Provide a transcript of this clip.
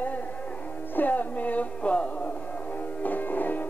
Tear me apart.